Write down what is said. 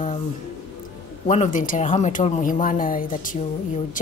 One of the Interahamwe told Muhimana that you